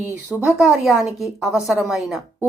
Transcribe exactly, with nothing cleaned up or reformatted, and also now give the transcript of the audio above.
ఈ శుభకార్యానికి అవసరమైన.